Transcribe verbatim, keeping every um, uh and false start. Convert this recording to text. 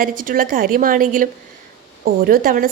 സംസാരിച്ചിട്ടുള്ള കാര്യമാണെങ്കിലും ഓരോ തവണ.